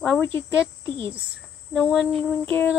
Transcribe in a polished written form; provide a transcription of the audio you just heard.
Why would you get these? No one even cares.